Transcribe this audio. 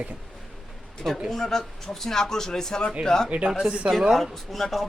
দেখেন। এটা ওড়নাটা সবচেয়ে আকর্ষণ, এই সালোয়ারটা এটা হচ্ছে সালোয়ার। আর ওড়নাটা হবে।